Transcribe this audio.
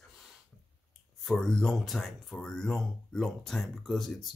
for a long time, for a long, long time, because it's